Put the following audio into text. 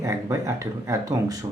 1/18 এত অংশ।